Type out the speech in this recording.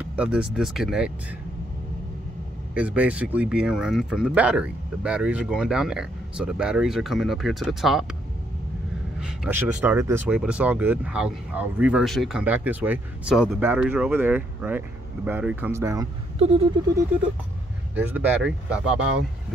Of this disconnect is basically being run from the battery. The batteries are going down there. So the batteries are coming up here to the top. I should have started this way, but it's all good. I'll reverse it, come back this way. So the batteries are over there, right? The battery comes down. There's the battery. Bow, bow, bow.